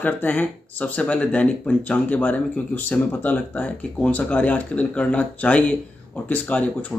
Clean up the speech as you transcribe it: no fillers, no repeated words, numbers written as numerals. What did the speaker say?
करते हैं सबसे पहले दैनिक पंचांग के बारे में, क्योंकि उससे हमें पता लगता है कि कौन सा कार्य आज के दिन करना चाहिए और किस कार्य को छोड़।